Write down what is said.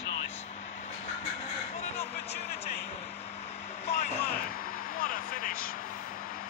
Nice. What an opportunity! My word, what a finish!